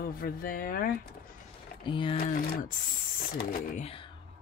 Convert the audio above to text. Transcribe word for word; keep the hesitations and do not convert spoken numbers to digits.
Over there. And let's see.